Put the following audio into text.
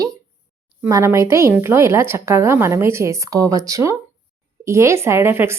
మనమైతే ఇంట్లో ఇలా చక్కగా మనమే చేసుకోవచ్చు. ఏ సైడ్ ఎఫెక్ట్స్.